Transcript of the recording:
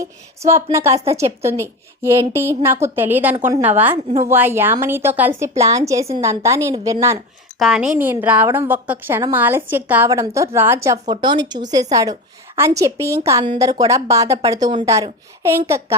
స్వప్న కాస్త చెప్తుంది. ఏంటి నాకు తెలియదు అనుకుంటున్నావా? నువ్వు ఆ యామనితో కలిసి ప్లాన్ చేసిందంతా నేను విన్నాను. కానీ నేను రావడం ఒక్క క్షణం ఆలస్యం కావడంతో రాజ్ ఆ ఫోటోని చూసేశాడు అని చెప్పి ఇంకా అందరూ కూడా బాధపడుతూ ఉంటారు. ఇంకా.